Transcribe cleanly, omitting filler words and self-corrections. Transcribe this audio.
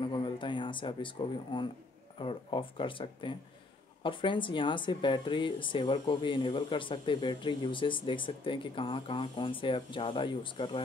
को मिलता है। यहाँ से आप इसको भी ऑन और ऑफ़ कर सकते हैं। और फ्रेंड्स यहाँ से बैटरी सेवर को भी इनेबल कर सकते हैं। बैटरी यूसेज देख सकते हैं कि कहाँ कहाँ कौन से ऐप ज़्यादा यूज़ कर रहा है।